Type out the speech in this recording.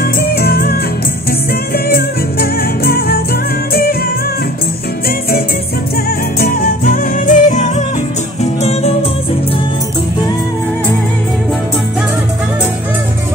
Say that you remember, Dancing in September, never was a cloudy day. One more time.